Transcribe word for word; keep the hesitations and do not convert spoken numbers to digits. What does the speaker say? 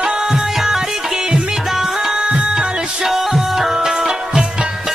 یار کې می دال شو.